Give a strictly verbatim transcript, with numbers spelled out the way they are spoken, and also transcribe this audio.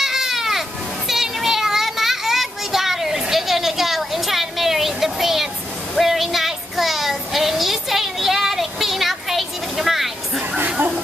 Ah, Cinderella, my ugly daughters are gonna go and try to marry the prince wearing nice clothes, and you stay in the attic being all crazy with your mice.